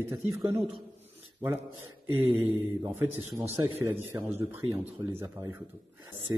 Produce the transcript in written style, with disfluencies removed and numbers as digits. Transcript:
Qualitatif qu'un autre. Voilà. Et en fait, c'est souvent ça qui fait la différence de prix entre les appareils photo. C'est